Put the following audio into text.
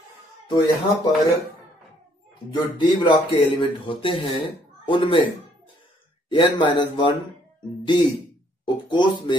तो यहाँ पर जो डी ब्लॉक के एलिमेंट होते हैं उनमें n-1 D उपकोष में।